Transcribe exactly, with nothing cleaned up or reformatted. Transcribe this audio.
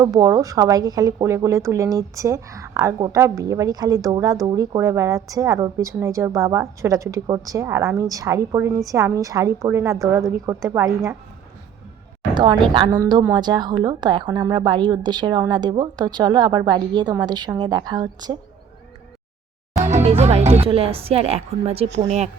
বড়, সবাইকে খালি কোলে কোলে তুলে নিচ্ছে, আর গোটা বিয়ে বাড়ি খালি দৌড়া দৌড়ি করে বেড়াচ্ছে। আর ওর পিছনে যে ওর বাবা ছোটাছুটি করছে, আর আমি শাড়ি পরে নিচ্ছি, আমি শাড়ি পরে না দৌড়াদৌড়ি করতে পারি না। তো অনেক আনন্দ মজা হলো। তো এখন আমরা বাড়ির উদ্দেশ্যে রওনা দেব। তো চলো আবার বাড়ি গিয়ে তোমাদের সঙ্গে দেখা হচ্ছে। এই যে বাড়িতে চলে আসছি, আর এখন বাজে পৌনে এক।